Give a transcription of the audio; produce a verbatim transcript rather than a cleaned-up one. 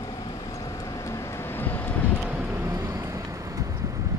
(no speech)